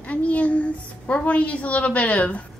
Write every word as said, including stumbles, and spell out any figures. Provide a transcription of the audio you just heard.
Onions. We're going to use a little bit of